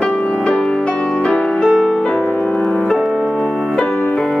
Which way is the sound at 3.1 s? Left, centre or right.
Centre.